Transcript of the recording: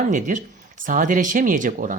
nedir? Sadeleşemeyecek oran.